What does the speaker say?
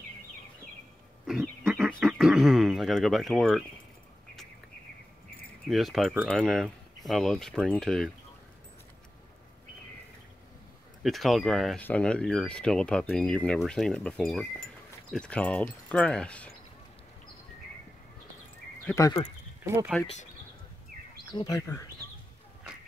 I gotta go back to work. Yes, Piper, I know. I love spring too. It's called grass. I know you're still a puppy and you've never seen it before. It's called grass. Hey, Piper. Come on, Pipes. Come on, Piper.